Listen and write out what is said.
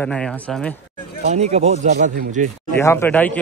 जाना है यहाँ से हमें। पानी का बहुत ज़रूरत है मुझे। यहाँ पे 2.5।